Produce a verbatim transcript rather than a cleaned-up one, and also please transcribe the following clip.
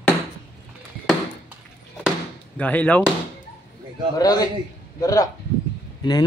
Gahi law. Bara, bara. Hinay.